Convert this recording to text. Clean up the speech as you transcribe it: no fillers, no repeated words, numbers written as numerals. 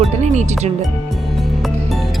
കുട്ടൻ എണീറ്റിട്ടുണ്ട്.